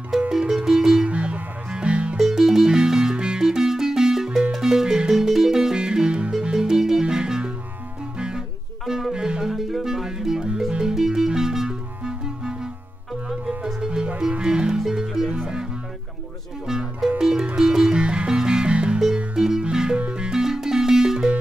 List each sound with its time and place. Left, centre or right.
0.3 s music: centre
1.0 s music: right
2.1 s music: centre
5.8 s music: right
9.5 s music: centre
13.7 s music: centre
17.2 s music: centre
19.3 s music: centre
20.0 s music: right
20.2 s music: centre